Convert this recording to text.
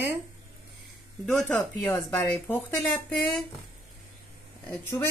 دو تا پیاز برای پخت لپه، چوب.